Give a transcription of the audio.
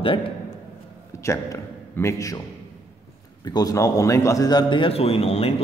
That chapter. Make sure, because now online classes are there, so in online